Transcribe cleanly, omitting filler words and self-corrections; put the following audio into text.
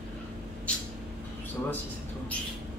Ça va si c'est toi.